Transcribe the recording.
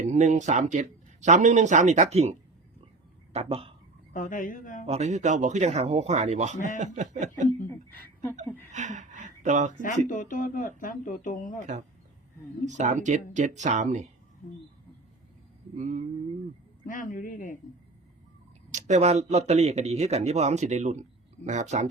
137 3113 นี่ตัดทิ้ง ตัดบ่ ออกได้คือเก่า ออกได้คือเก่าบ่ คือจั่ง 565 นี่บ่ แม่น แต่ว่า สามตัวโต๊ดโลด สามตัวตรงโลด ครับ 3773 นี่ งามอยู่ดีเลข แต่ว่าลอตเตอรี่ก็ดีคือกันที่เพราะว่ามันสิได้ลุ้นนะครับ